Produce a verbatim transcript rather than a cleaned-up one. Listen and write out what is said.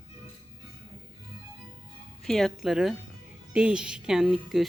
Fiyatları değişkenlik gösteriyor.